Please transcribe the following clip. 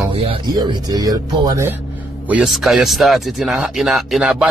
Yeah, hear it, you hear the power there? Where you start it in a.